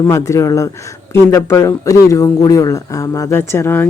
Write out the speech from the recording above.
മധുരമുള്ളത്, ഈന്തപ്പഴം ഒരു എരിവും കൂടിയുള്ള അത് അച്ചാറാണ്.